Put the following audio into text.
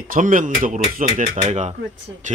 전면적으로 수정이 됐다, 얘가. 그렇지.